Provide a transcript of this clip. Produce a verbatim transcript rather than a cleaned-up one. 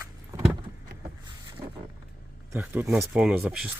Так, тут у нас повно запчастин.